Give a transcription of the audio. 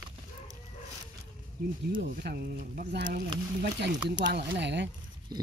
Nghiên cứu rồi cái thằng Bắc Giang là vách tranh ở Tuyên Quang là cái này đấy.